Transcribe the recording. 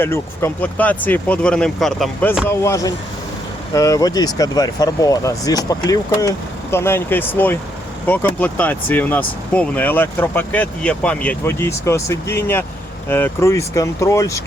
Люк в комплектації, по дверним картам без зауважень. Водійська двері фарбована зі шпаклівкою, тоненький слой. По комплектації у нас повний електропакет, є пам'ять водійського сидіння, круїз-контроль.